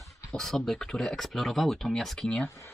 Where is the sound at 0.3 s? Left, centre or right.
Centre.